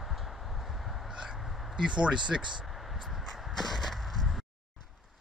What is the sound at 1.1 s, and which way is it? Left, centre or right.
Crow, centre.